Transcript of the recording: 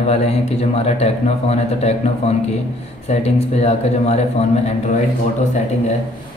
वाले हैं कि जो हमारा टेक्नो फ़ोन है तो टेक्नो फ़ोन की सेटिंग्स पे जाकर जो हमारे फ़ोन में Android auto setting है।